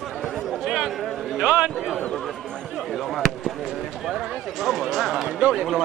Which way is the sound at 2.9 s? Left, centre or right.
Centre.